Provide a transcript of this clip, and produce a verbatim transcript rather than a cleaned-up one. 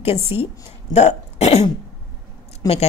Can see the mechanism.